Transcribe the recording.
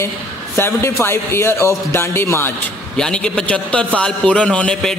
75 year of Dandi मार्च, यानी कि 75 साल पूर्ण होने पे।